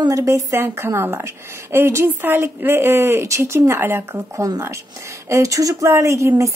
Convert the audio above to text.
Onları besleyen kanallar, cinsellik ve çekimle alakalı konular, çocuklarla ilgili meseleler.